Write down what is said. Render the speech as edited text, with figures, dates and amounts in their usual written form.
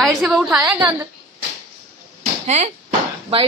बाहर से वो उठाया गंद है बाहर।